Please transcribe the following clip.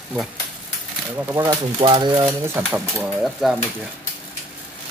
Mượt. Đấy, và các bác đã dùng qua những cái sản phẩm của SRAM này kìa.